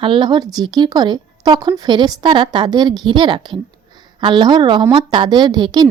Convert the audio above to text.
আল্লাহর জিকির করে, তখন ফেরেশতারা তাদের ঘিরে রাখেন, আল্লাহর রহমত তাদের ঢেকে।